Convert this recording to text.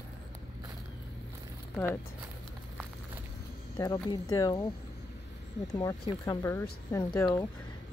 But that'll be dill with more cucumbers and dill.